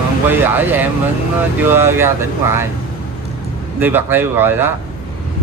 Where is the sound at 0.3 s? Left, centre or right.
Centre.